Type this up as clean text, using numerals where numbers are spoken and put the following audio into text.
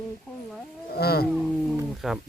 เออ ครับ